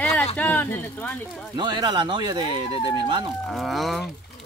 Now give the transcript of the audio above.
Era Chon, el. No, era la novia de mi hermano. Ah.